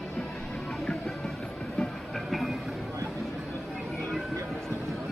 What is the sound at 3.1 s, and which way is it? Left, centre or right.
Chatter, centre.